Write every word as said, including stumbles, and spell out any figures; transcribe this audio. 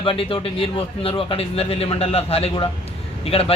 బండితోటి నీరు మోస్తున్నారు అక్కడ ఇంద్రవెల్లి మండల సాలిగూడ ఇక్కడ.